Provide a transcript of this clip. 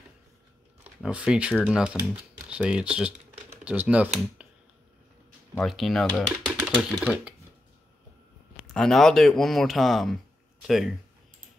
No feature, nothing. See, it's just does nothing. Like, you know, the clicky click. And I'll do it one more time, too.